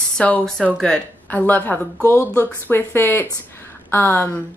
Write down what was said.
So, so good. I love how the gold looks with it.